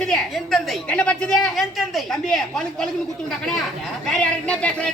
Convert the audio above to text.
என் தந்தை. என்ன பச்சது? என் தந்தை. தம்பி, பழுக்கு பழுக்குன்னு குத்துட்டாக்கனா வேற யாரும் என்ன பேசுற?